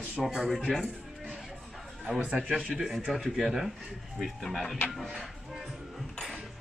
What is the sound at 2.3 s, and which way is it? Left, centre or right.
Speech, right.